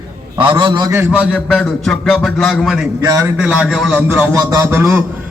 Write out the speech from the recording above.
ఆ రోజు లోకేష్ బాబు చెప్పాడు చొక్కా పట్టి లాగమని, గ్యారంటీ లాగేవాళ్ళు అందరూ అవ్వాతాతలు.